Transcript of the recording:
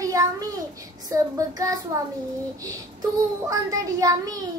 सबका स्वामी, तू अंतर्यामी।